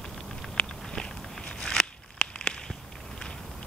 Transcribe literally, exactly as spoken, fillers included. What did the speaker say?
(no speech)